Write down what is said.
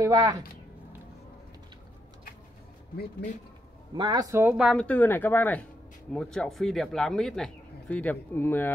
33. Mít mít. Mã số 34 này các bác này. Một chậu phi điệp lá mít này, phi điệp.